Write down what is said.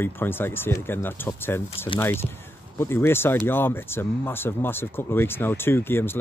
Points, like I say, again, that top 10 tonight. But the away side, Yarm, it's a massive, massive couple of weeks now. 2 games